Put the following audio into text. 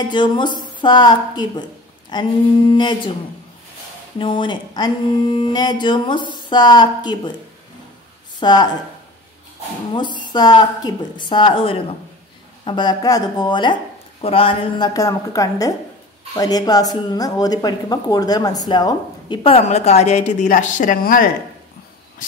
അന്നജുമുസാക്കിബ്, അന്നജുമു നൂന്, അന്നജുമുസാക്കിബ്, സാ മുസാക്കിബ്, സാ വരുന്നു. അപ്പോൾ അതൊക്കെ അതുപോലെ ഖുർആനിൽ നിന്നൊക്കെ നമുക്ക് കണ്ട് വലിയ ക്ലാസ്സിൽ നിന്ന് ഓതി പഠിക്കുമ്പോൾ കൂടുതൽ മനസ്സിലാവും. ഇപ്പം നമ്മൾ കാര്യമായിട്ട് ഇതിൽ അക്ഷരങ്ങൾ.